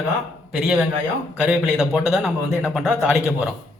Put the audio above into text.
பெரிய வெங்காயம், கருவேப்பிலை இதை போட்டு தான் நம்ம வந்து என்ன பண்ணுறோம், தாளிக்க போகிறோம்.